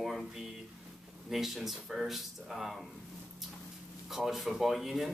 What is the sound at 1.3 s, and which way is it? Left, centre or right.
Speech, centre.